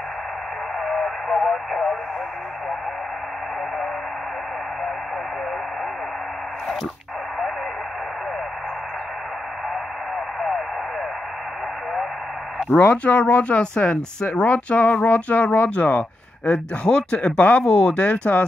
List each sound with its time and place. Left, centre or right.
0.7 s radio: centre
10.1 s radio: centre
12.8 s speech: left
17.4 s speech: left